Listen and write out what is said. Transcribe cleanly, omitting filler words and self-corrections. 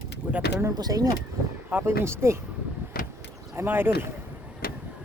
Good afternoon po sa inyo. Happy Wednesday. Ay mga idol.